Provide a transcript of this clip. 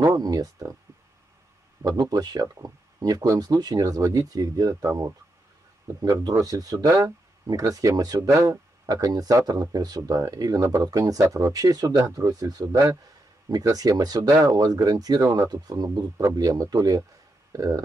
Место, в одну площадку. Ни в коем случае не разводите их где-то там вот. Например, дроссель сюда, микросхема сюда, а конденсатор, например, сюда. Или наоборот, конденсатор вообще сюда, дроссель сюда, микросхема сюда. У вас гарантированно тут будут проблемы. То ли